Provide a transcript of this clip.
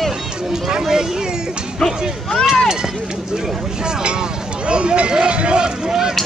I'm right here.